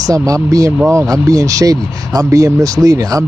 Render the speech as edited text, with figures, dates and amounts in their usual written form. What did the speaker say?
Something. I'm being wrong. I'm being shady. I'm being misleading. I'm